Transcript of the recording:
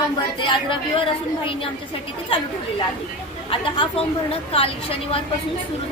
Form भरते. आज रविवार असून भाईंनी आमच्यासाठी ते चालू ठेवलेलं आहे. आता हा फॉर्म भरणं काल शनिवारपासून सुरू.